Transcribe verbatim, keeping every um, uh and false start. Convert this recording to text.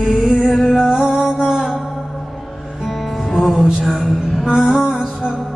일러가 고장나서.